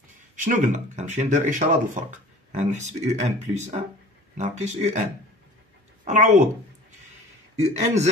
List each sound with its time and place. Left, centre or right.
0.4 s speech: right
6.0 s speech: right
7.7 s speech: right